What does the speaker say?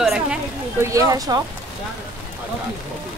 रखा है। तो ये है शॉप।